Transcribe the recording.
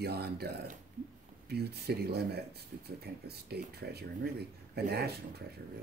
Beyond Butte city limits. It's a kind of a state treasure and really a national treasure, really.